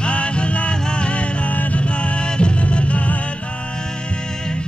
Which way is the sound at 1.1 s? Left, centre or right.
Left.